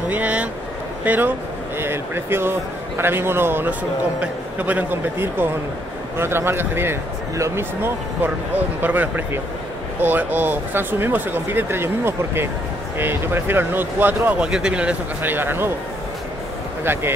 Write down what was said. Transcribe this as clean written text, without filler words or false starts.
Muy bien, pero el precio ahora mismo no pueden competir con otras marcas que tienen lo mismo por menos precio. O Samsung mismo se compite entre ellos mismos, porque yo prefiero el Note 4 a cualquier terminal de esos que ha salido ahora nuevo. O sea que